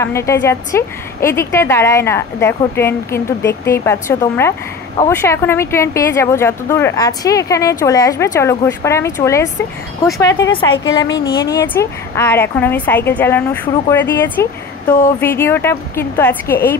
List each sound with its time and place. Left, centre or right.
0.0 s a woman's voice: centre